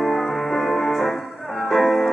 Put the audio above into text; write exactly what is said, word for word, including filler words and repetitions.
(no speech)